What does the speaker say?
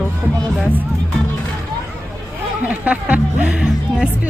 Руку, молодець. Не спіши.